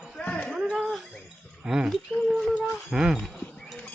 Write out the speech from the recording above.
ஆ. ஆ.